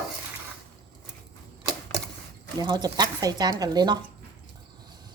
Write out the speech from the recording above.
เดี๋ยวเฮาจะตักใส่จานกั๋นเลยเนาะ